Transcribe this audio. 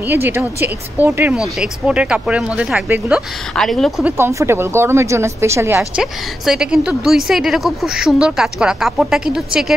নিয়ে, যেটা হচ্ছে এক্সপোর্টের মধ্যে, এক্সপোর্টের কাপড়ের মধ্যে থাকবে এগুলো। আর এগুলো খুবই কমফোর্টেবল, গরমের জন্য স্পেশালি আসছে। সো এটা কিন্তু দুই সাইড এরকম খুব সুন্দর কাজ করা, কাপড়টা কিন্তু চেকের।